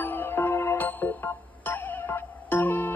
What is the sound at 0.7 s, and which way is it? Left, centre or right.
Music, left.